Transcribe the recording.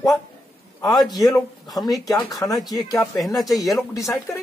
आज ये लोग हमें क्या खाना चाहिए, क्या पहनना चाहिए, ये लोग डिसाइड करेंगे।